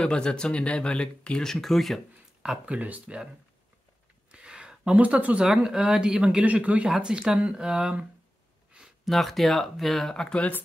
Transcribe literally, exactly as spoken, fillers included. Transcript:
Übersetzung in der evangelischen Kirche abgelöst werden. Man muss dazu sagen, äh, die evangelische Kirche hat sich dann äh, nach der aktuellsten